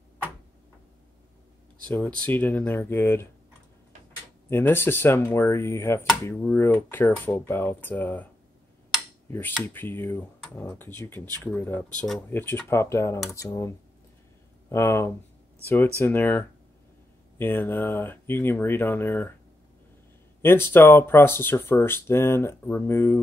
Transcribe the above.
So it's seated in there good. And this is somewhere you have to be real careful about your CPU, because you can screw it up. So it just popped out on its own. So it's in there, and you can even read on there. Install processor first, then remove.